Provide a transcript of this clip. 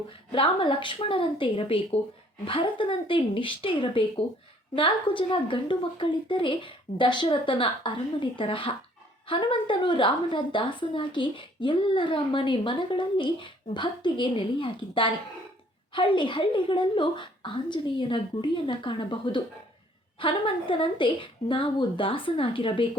ರಾಮ ಲಕ್ಷ್ಮಣರಂತೆ ಇರಬೇಕು, ಭರತನಂತೆ ನಿಷ್ಠೆ ಇರಬೇಕು. 4 ಜನ ಗಂಡು ಮಕ್ಕಳಿದ್ದರೆ ದಶರಥನ ಅರಮನೆ ತರಹ. ಹನುಮಂತನು ರಾಮನ ದಾಸನಾಗಿ ಎಲ್ಲರ ಮನೆ ಮನಗಳಲ್ಲಿ ಭಕ್ತಿಗೆ ನೆಲೆಯಾಗಿದ್ದಾನೆ. ಹಳ್ಳಿ ಹಳ್ಳಿಗಳಲ್ಲೂ ಆಂಜನೇಯನ ಗುಡಿಯನ್ನು ಕಾಣಬಹುದು. ಹನುಮಂತನಂತೆ ನಾವು ದಾಸನಾಗಿರಬೇಕು.